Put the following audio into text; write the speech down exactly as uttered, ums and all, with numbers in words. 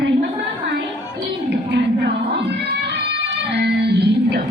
มากๆไหมอินกับการร้อง อินกับ